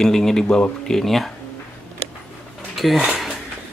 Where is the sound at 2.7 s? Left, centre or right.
Centre.